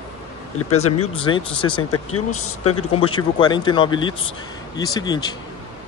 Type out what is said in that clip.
Ele pesa 1.260 quilos, tanque de combustível 49 litros. E seguinte,